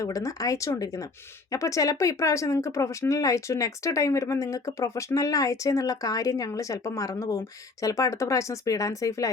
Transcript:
ഇവിടുന്ന് അയച്ചുകൊണ്ടിരിക്കുന്നത്. അപ്പോൾ ചിലപ്പോൾ ഇപ്രാവശ്യം നിങ്ങൾക്ക് പ്രൊഫഷണൽ അയച്ചു, നെക്സ്റ്റ് ടൈം വരുമ്പോൾ നിങ്ങൾക്ക് പ്രൊഫഷണലിൽ അയച്ചെന്നുള്ള കാര്യം ഞങ്ങൾ ചിലപ്പോൾ മറന്നു പോകും. ചിലപ്പോൾ അടുത്ത പ്രാവശ്യം സ്പീഡ് ആൻഡ് സേഫിൽ.